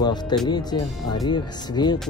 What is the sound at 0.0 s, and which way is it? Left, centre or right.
Speech, centre.